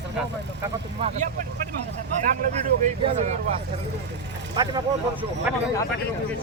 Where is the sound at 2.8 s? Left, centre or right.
Right.